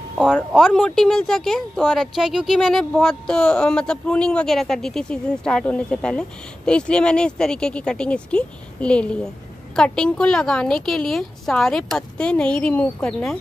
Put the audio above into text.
और मोटी मिल सके तो और अच्छा है, क्योंकि मैंने बहुत प्रूनिंग वगैरह कर दी थी सीज़न स्टार्ट होने से पहले, तो इसलिए मैंने इस तरीके की कटिंग इसकी ले ली है। कटिंग को लगाने के लिए सारे पत्ते नहीं रिमूव करना है।